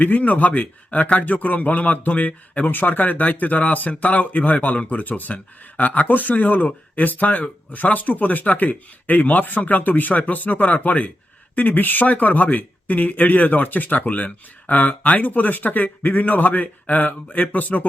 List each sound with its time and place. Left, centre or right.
0.0 s speech: left